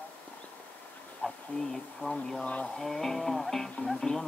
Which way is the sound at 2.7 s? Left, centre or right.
Centre.